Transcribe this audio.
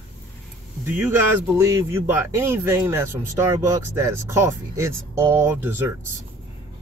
Do you guys believe you buy anything that's from Starbucks that is coffee? It's all desserts.